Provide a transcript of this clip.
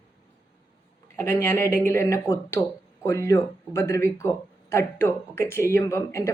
കാരണം ഞാൻ എവിടെയെങ്കിലും എന്നെ കൊത്തോ കൊല്ലോ ഉപദ്രവിക്കോ തട്ടോ ഒക്കെ ചെയ്യുമ്പം എന്റെ.